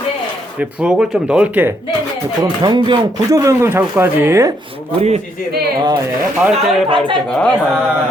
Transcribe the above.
네. 부엌을 좀 넓게 네네네. 그런 변경 구조 변경 작업까지 우리 네. 아, 예, 바르테가.